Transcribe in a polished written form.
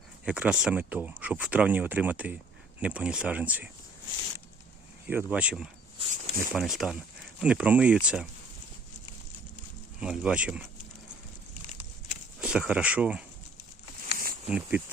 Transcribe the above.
Якраз саме то, щоб в травні отримати непогані саджанці. І от бачимо непоганий стан. Вони промиються. Ось бачимо. Все хорошо. Не під.